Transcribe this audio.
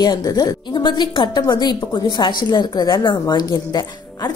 இருந்தது. இந்த மாதிரி கட்டம் வந்து இப்போ கொஞ்சம் ஃபேஷனில் இருக்கிறதா நான் வாங்கியிருந்தேன். அடுத்து.